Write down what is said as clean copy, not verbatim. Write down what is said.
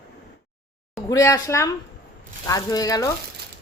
ঘুরে আসলাম, কাজ হয়ে গেল।